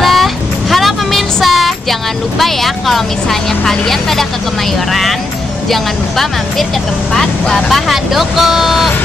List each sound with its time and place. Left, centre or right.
0.0 s a sound: centre
7.2 s speech: centre
7.9 s speech: centre